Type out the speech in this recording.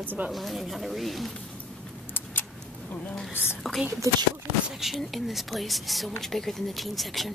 It's about learning how to read. Who knows? Okay, the children's section in this place is so much bigger than the teen section.